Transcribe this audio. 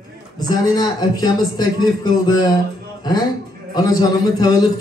Bizani akamiz taklif qildi. Ha? Onajonimni tavallud.